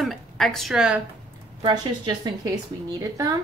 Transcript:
Some extra brushes just in case we needed them.